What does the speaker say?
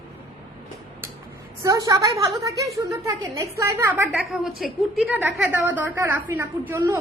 So সবাই ভালো থাকেন, সুন্দর থাকেন। নেক্সট লাইভে আবার দেখা হচ্ছে। কুর্তিটা দেখায় দেওয়া দরকার আফরিন আপুর জন্য।